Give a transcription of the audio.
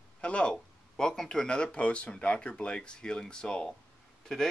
Hello, welcome to another post from Dr. Blake's Healing Soul. Today